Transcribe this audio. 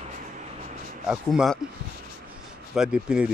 Acum va depinde de